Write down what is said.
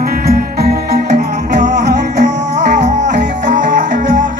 الله الله يفرح.